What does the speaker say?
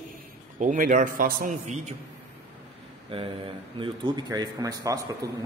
Ou melhor, faça um vídeo no YouTube, que aí fica mais fácil para todo mundo.